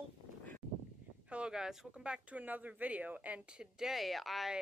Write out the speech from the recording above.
Hello guys, welcome back to another video, and today I